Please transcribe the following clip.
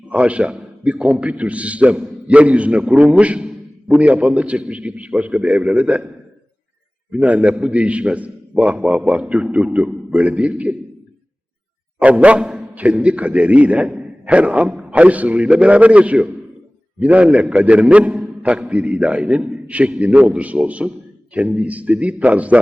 Haşa, bir kompütür sistem yeryüzüne kurulmuş, bunu yapan da çekmiş gitmiş başka bir evrene de. Binaenaleyh bu değişmez. Vah vah vah, tüh tüh tüh. Böyle değil ki. Allah kendi kaderiyle her an hay sırrıyla beraber yaşıyor. Binaenaleyh kaderinin, takdir ilahinin şekli ne olursa olsun kendi istediği tarzda.